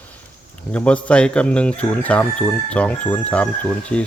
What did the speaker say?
อย่าบ่ใส่กับ 10 30 20 30 4